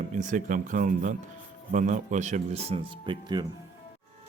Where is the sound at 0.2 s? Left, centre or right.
Right.